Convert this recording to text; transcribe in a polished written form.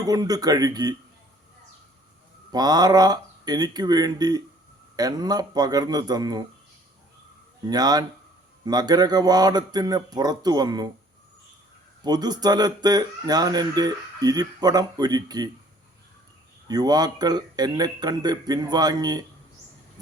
കൊണ്ട് കഴുകി. പാറ എനിക്ക് വേണ്ടി എണ്ണ പകർന്നു തന്നു. ഞാൻ നഗരകവാടത്തിന് പുറത്തു വന്നു. പൊതുസ്ഥലത്ത് ഞാൻ എന്റെ ഇരിപ്പിടം ഒരുക്കി. യുവാക്കൾ എന്നെ കണ്ട് പിൻവാങ്ങി.